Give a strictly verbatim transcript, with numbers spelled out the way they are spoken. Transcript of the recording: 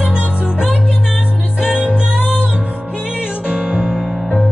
Enough to recognize when it's heading downhill.